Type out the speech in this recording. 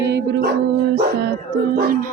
Waheguru Satnam.